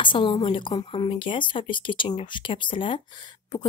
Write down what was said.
Assalomu alaykum hammaga. Sobis Kitchenga xush kelibsizlar. Bugun.